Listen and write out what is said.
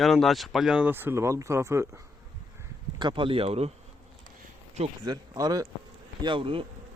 Yanında açık bal, yanında sırlı bal. Bu tarafı kapalı yavru. Çok güzel. Arı yavru.